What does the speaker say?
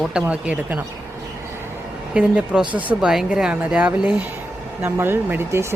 ഓട്ടമാക്കി എടുക്കണം. ഇതിന്റെ പ്രോസസ്സ് ഭയങ്കരമാണ്. രാവിലെ നമ്മൾ മെഡിറ്റേഷൻ.